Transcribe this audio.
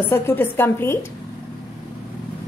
The circuit is complete.